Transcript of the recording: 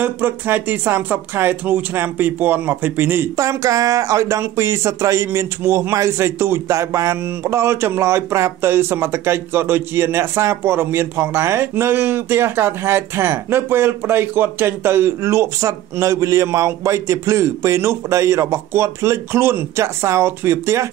នៅព្រឹកថ្ងៃទី30ខែធ្នូឆ្នាំ2022នេះ។ តាមការឲ្យដឹងពីស្ត្រីមានឈ្មោះម៉ៅស្រីទូច ដែលបានផ្ដល់ចម្លើយប្រាប់ទៅសមត្ថកិច្ចក៏ដូចជាអ្នកសារព័ត៌មានផងដែរ នៅផ្ទះកើតហេតុថា នៅពេលប្តីគាត់ចេញទៅលក់ផ្សិតនៅវេលាម៉ោង3ទៀបភ្លឺ ពេលនោះប្តីរបស់គាត់ភ្លេចខ្លួនចាក់សោទ្វារផ្ទះ។